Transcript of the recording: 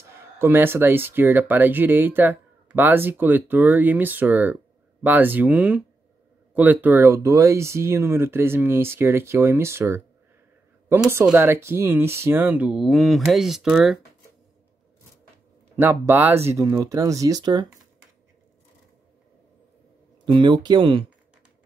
Começa da esquerda para a direita, base, coletor e emissor. Base 1, coletor é o 2 e o número 3 à minha esquerda aqui é o emissor. Vamos soldar aqui, iniciando um resistor na base do meu transistor, do meu Q1.